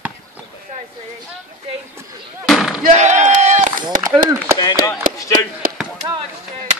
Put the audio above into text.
Sorry, sweetie. Dean. Yes! Stu. Come on, Stu.